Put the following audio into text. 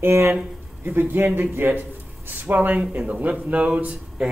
And you begin to get swelling in the lymph nodes.